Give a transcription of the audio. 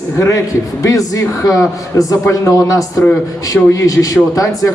Греків, без їх запального настрою, що у їжі, що у танцях.